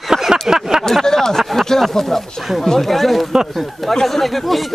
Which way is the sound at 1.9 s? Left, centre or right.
Centre.